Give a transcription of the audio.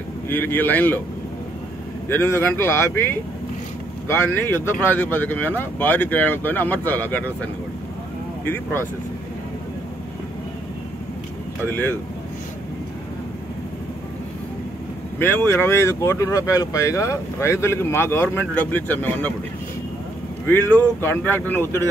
ఈ లైన్లో 8 గంటలు ఆపి దాన్ని యుద్ధ ప్రాతిపదిక మీద భారీ క్రేన్లతో అమర్చాలి ఆ గటర్స్ అన్ని కూడా. ఇది ప్రాసెస్. అది లేదు. మేము 25 కోట్ల రూపాయలు పైగా రైతులకి మా గవర్నమెంట్ డబ్బులు ఇచ్చాం మేము ఉన్నప్పుడు. వీళ్ళు కాంట్రాక్టర్ని ఒత్తిడి.